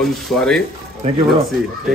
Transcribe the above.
Bonne soirée. Thank you, bro. Merci.